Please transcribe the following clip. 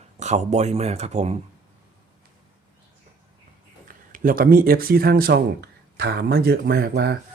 เข้าบ่อยมากครับผม แล้วก็มี FC ทางช่องถามมาเยอะมากว่า